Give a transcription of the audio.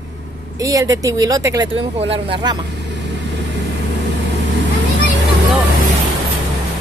Y el de tihuilote que le tuvimos que volar una rama. No.